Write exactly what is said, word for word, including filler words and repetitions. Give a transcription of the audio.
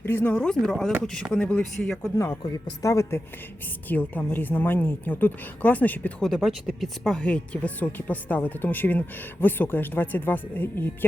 Різного розміру, але хочу, щоб вони були всі як однакові, поставити в стіл там різноманітні. Отут класно, що підходить, бачите, під спагетті високі поставити, тому що він високий, аж двадцять два і п'ять.